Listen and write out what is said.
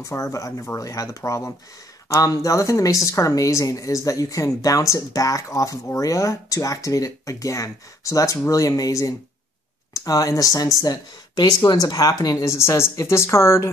Fire, but I've never really had the problem. The other thing that makes this card amazing is that you can bounce it back off of Auria to activate it again. So that's really amazing in the sense that basically what ends up happening is it says if this card